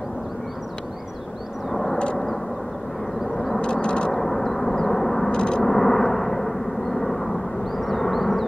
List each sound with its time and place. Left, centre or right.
1.7 s vehicle: centre
3.3 s vehicle: centre
3.6 s a sound: centre
4.1 s gong: centre
5.3 s a sound: centre
5.6 s vehicle: centre